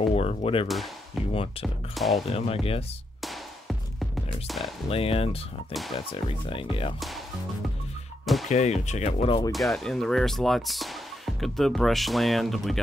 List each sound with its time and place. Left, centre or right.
0.1 s speech: left
0.7 s speech: centre
1.3 s speech: left
2.0 s speech: centre
2.2 s speech: left
3.2 s music: centre
4.8 s speech: left
5.7 s speech: centre
5.9 s speech: left
8.5 s speech: left
9.5 s speech: centre